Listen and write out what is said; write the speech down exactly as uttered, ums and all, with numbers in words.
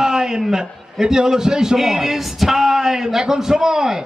Time. এটি হলো সেই সময়। It is time এখন সময়।